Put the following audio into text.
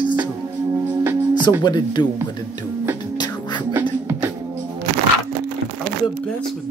Too. So what it do, what it do, what it do, what it do. I'm the best with